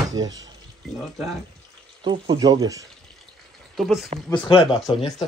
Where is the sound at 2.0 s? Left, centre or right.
Centre.